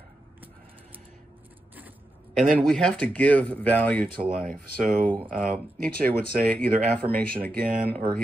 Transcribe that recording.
And then we have to give value to life. So Nietzsche would say either affirmation again, or he